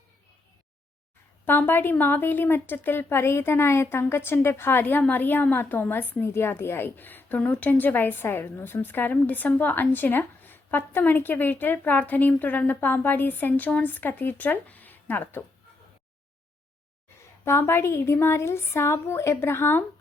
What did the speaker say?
പാമ്പാടി മാവേലിമറ്റത്തിൽ പരേതനായ തങ്കച്ചന്റെ ഭാര്യ മറിയാമ്മ തോമസ് നിര്യാതയായി. 95 വയസ്സായിരുന്നു. സംസ്കാരം ഡിസംബർ 5-ന് 10 മണിക്ക് വീട്ടിൽ. പ്രാർത്ഥനയും തുടർന്ന് പാമ്പാടി saint John's cathedral നടത്തും. പാമ്പാടി ഇടിമാരിൽ സാബു എബ്രഹാം.